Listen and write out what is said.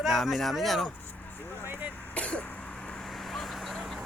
Dami namin yan, no?